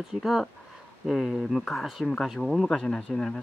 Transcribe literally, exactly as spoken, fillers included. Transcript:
が、えー、昔々大昔の話になります。